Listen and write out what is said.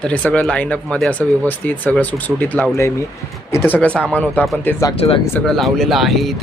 तर हे सगळं लाईनअपमध्ये असं व्यवस्थित सगळं सुटसुटीत लावलं आहे मी. इथे सगळं सामान होतं, आपण ते जागच्या जागी सगळं लावलेलं आहे इथे.